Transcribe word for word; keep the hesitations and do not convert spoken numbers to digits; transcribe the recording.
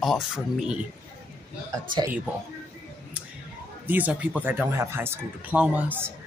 Offer me a table. These are people that don't have high school diplomas.